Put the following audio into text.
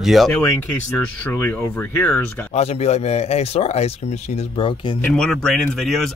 Yep. That way, in case yours truly over here has got. Watch and be like, man, hey, so our ice cream machine is broken. In one of Brandon's videos,